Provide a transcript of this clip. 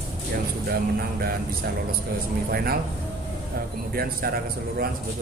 Yang sudah menang dan bisa lolos ke semifinal. Kemudian secara keseluruhan sebetulnya.